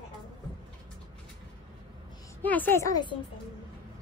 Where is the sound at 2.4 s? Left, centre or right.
Centre.